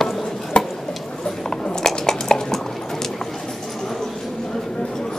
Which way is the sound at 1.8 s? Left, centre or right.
Centre.